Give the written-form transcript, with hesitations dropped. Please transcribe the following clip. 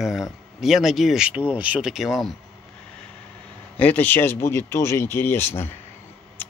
Я надеюсь, что все-таки вам эта часть будет тоже интересна.